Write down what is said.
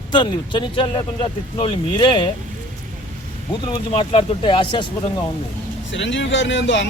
ఉచ్చనిచ్చాలు లేకుండా తిట్టిన వాళ్ళు మీరే బూతుల గురించి మాట్లాడుతుంటే హాస్యాస్పదంగా ఉంది. చిరంజీవి గారిని ఏందో.